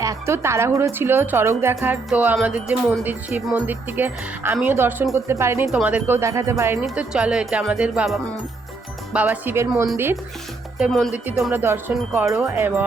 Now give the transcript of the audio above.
এত তাড়াহুড়ো ছিল চড়ক দেখার, তো আমাদের যে মন্দির, শিব মন্দিরটিকে আমিও দর্শন করতে পারিনি, তোমাদেরকেও দেখাতে পারিনি। তো চলো, এটা আমাদের বাবা বাবা শিবের মন্দির। তো এই মন্দিরটি তোমরা দর্শন করো। এবং